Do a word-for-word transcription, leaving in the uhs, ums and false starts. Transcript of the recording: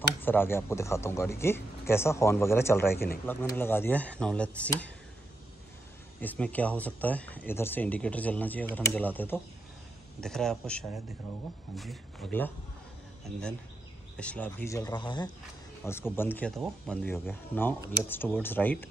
फिर आगे आपको दिखाता हूँ गाड़ी की कैसा हॉर्न वगैरह चल रहा है कि नहीं। प्लग मैंने लगा दिया है। Now let's see इसमें क्या हो सकता है। इधर से इंडिकेटर जलना चाहिए अगर हम जलाते हैं तो। दिख रहा है आपको, शायद दिख रहा होगा। हाँ जी, अगला एंड then पिछला भी जल रहा है और इसको बंद किया तो वो बंद भी हो गया। Now let's towards right.